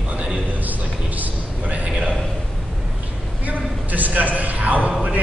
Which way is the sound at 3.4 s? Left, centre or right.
Right.